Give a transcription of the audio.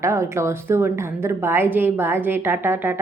ఇట్లా వస్తూ ఉంటే అందరూ బాయ్ జై, బాయ్ జై, టాటా టాటా.